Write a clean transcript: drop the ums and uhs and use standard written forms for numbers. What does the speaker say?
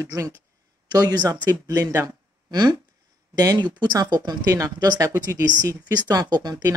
Drink, just use am take blend am. Then you put am for container, just like wetin you dey see. You fit store am for container.